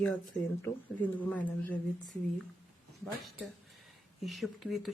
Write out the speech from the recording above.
Гіацинту, він в мене вже відцвів, бачите? І щоб квіточки